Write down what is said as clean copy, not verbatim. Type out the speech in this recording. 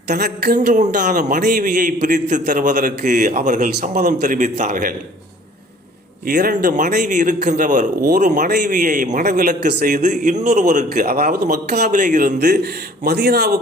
தனக்கென்று உண்டான மனைவியை பிரித்து தருவதற்கு அவர்கள் சம்மதம் தெரிவித்தார்கள். இரண்டு மனைவி இருக்கின்றவர் ஒரு மனைவியை மணவிலக்கு செய்து இன்னொருவருக்கு, அதாவது மக்காவிலே இருந்து மதீனாவுக்கு.